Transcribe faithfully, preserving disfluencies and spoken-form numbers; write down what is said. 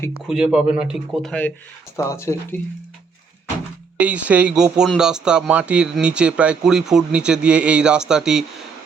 ঠিক খুঁজে পাবে না ঠিক কোথায় রাস্তা আছে একটি। এই সেই গোপন রাস্তা, মাটির নিচে প্রায় কুড়ি ফুট নিচে দিয়ে এই রাস্তাটি।